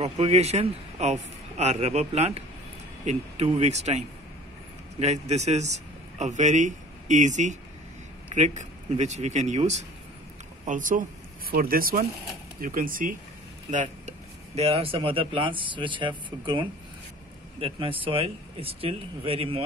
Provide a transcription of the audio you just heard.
Propagation of our rubber plant in 2 weeks time. Guys, this is a very easy trick which we can use. Also for this one, you can see that there are some other plants which have grown, that my soil is still very moist.